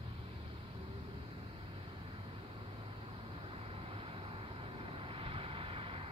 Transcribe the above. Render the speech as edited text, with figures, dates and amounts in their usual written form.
(no speech)